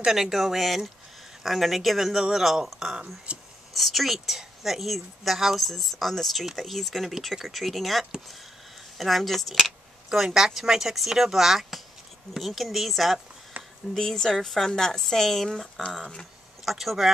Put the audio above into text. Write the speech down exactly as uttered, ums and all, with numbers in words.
I'm going to go in, I'm going to give him the little um, street that he, the house is on the street that he's going to be trick-or-treating at. And I'm just going back to my Tuxedo Black and inking these up. These are from that same um, October.